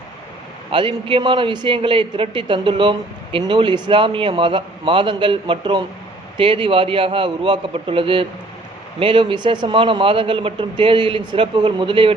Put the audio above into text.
அதிமுக்கியமான விஷயங்களை திரட்டி தந்துள்ளோம். இந்நூல் இஸ்லாமிய மாதங்கள் மற்றும் தேதி வாரியாக உருவாக்கப்பட்டுள்ளது. மேலும் விசேஷமான மாதங்கள் மற்றும் தேதிகளின் சிறப்புகள் முதலியவற்றை.